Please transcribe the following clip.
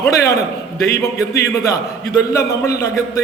അവിടെയാണ് ദൈവം എന്ത് ചെയ്യുന്നത്? ഇതെല്ലാം നമ്മളുടെ അകത്തെ.